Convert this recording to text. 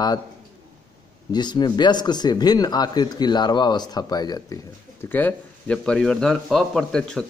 जिसमें वयस्क से भिन्न आकृति की लार्वा अवस्था पाई जाती है। ठीक है, जब परिवर्धन अप्रत्यक्ष।